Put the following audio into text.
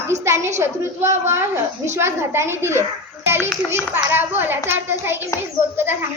पाकिस्तानने शत्रुत्व व विश्वासघाताने दिले. वीर पाराबोल. याचा अर्थ असा आहे की मी बोधकथा सांगणार.